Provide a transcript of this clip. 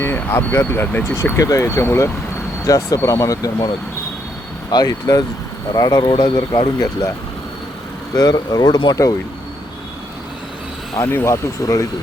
अपघात घडण्याची शक्यता याच्यामुळं जास्त प्रमाणात निर्माण होते. हा इथला राडा रोडा जर काढून घेतला तर रोड मोठा होईल आणि वाहतूक सुरळीत होईल.